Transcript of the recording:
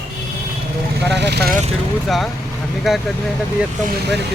तर ओंकारा काय सगळं फिरवूचा. आम्ही काय कधी ना कधी येतो मुंबईला.